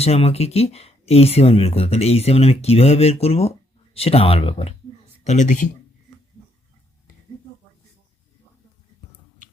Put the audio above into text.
আমাকে কি এইচ মান বের করতে, তাহলে এইচ মান আমি কীভাবে বের করব সেটা আমার ব্যাপার। তাহলে দেখি।